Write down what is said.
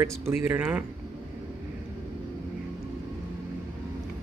Believe it or not.